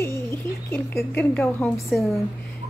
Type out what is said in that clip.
He's gonna go home soon.